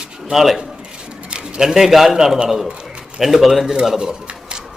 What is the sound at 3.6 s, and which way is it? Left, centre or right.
Speech, centre.